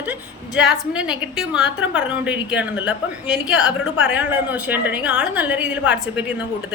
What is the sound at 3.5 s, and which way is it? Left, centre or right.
Speech, left.